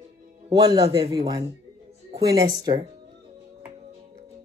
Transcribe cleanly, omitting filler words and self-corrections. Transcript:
One love everyone. Queen Esther.